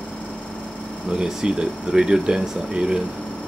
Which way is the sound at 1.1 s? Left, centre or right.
Centre.